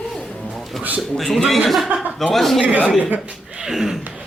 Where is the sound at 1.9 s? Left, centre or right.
Right.